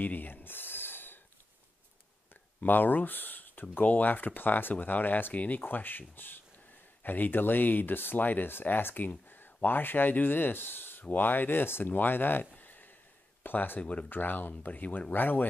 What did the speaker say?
Obedience. Maurus to go after Placid without asking any questions. Had he delayed the slightest, asking, why should I do this? Why this and why that? Placid would have drowned, but he went right away.